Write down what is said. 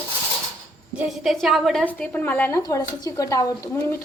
ज्याची त्याची आवड असते, पण मला ना थोडासा चिकट आवडतो म्हणून मी.